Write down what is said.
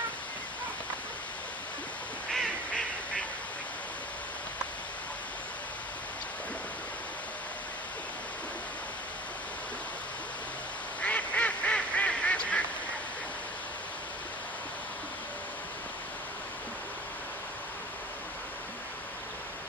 (no speech)